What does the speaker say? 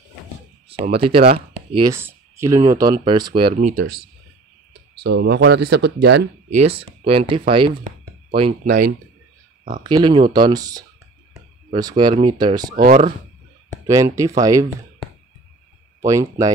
So, matitira is kilonewton per square meters. So, makuha natin sagot dyan is 25.9 kilonewtons per square meters or 25.9.